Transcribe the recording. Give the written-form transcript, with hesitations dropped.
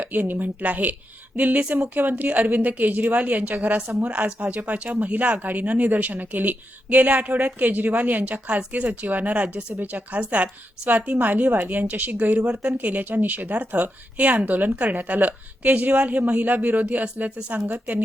यांनी म्हटलं आहे. दिल्लीचे मुख्यमंत्री अरविंद केजरीवाल यांच्या घरासमोर आज भाजपाच्या महिला आघाडीनं निदर्शनं केली. गेल्या आठवड्यात केजरीवाल यांच्या खासगी सचिवानं राज्यसभेच्या खासदार स्वाती मालीवाल यांच्याशी गैरवर्तन केल्याच्या निषेधार्थ हे आंदोलन करण्यात आलं. केजरीवाल हे महिला विरोधी असल्याचं सांगत त्यांनी.